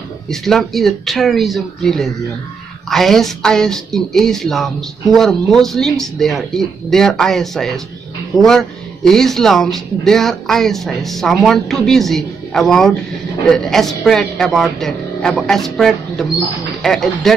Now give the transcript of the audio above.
Islam is a terrorism religion. ISIS in Islam, who are Muslims, they are ISIS. Who are Islams, they are ISIS. Someone too busy about spread about that, about spread that.